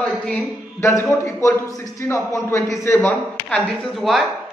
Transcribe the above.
18 does not equal to 16 upon 27, and this is why.